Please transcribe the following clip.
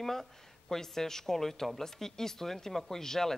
Koji se školuju u toj oblasti i studentima koji žele.